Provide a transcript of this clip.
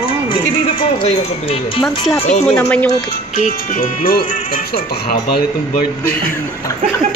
Hindi kanina pa ako kayo pa binili. Mags, lapit mo naman yung cake. Oh, blow. Tapos na, pahaba nitong birthday.